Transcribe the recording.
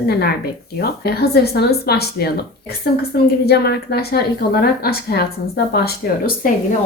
Neler bekliyor? Hazırsanız başlayalım. Kısım kısım gideceğim arkadaşlar. İlk olarak aşk hayatınızda başlıyoruz. Sevgili